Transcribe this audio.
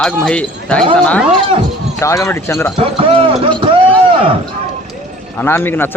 Nag Mahi thanks అన్న. చాగంరెడ్డి చంద్ర అన్నా, మీకు నచ్చ.